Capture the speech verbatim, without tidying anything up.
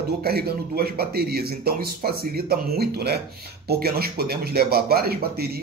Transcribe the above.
Carregando duas baterias. Então isso facilita muito, né? Porque nós podemos levar várias baterias.